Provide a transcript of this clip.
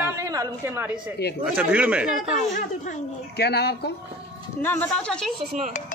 नहीं मालूम के मारी से। अच्छा, भीड़ में। क्या नाम आपका? नाम बताओ चाची। सुषमा।